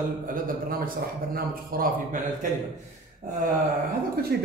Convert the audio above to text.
هذا البرنامج صراحة برنامج خرافي بمعنى الكلمة. هذا كل شيء.